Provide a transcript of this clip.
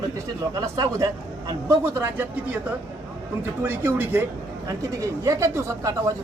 प्रतिष्ठित लोकांना सांगू द्या आणि बघूच राज्यात किती येतं, तुमची टोळी केवढी घे आणि किती घे. एकाच दिवसात काटा वाजू.